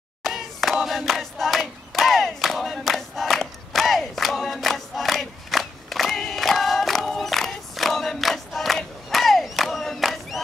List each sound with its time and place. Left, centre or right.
0.2 s hands: centre